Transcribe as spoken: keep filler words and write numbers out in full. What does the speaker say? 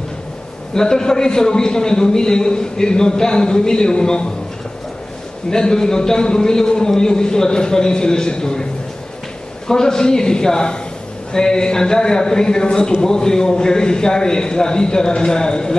La trasparenza l'ho visto nel duemila, lontano duemilauno. Nel lontano duemilauno io ho visto la trasparenza del settore. Cosa significa eh, andare a prendere un'autobotte o verificare la ditta, la, la,